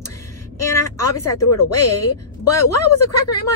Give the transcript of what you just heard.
And I threw it away, but why was a cracker in my